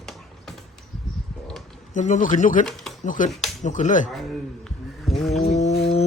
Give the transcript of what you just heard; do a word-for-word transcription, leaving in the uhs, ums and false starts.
ยกยกยกขึ้นยกขึ้นยกขึ้นยกขึ้นเลย โอ้